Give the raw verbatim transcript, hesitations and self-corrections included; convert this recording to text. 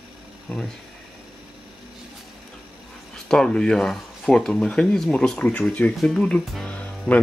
Ось. Вставлю я фото механізму, розкручувати я їх не буду.